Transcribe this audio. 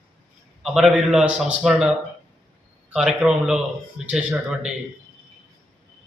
అమరవీరుల సంస్మరణ కార్యక్రమంలో విచ్చేసినటువంటి.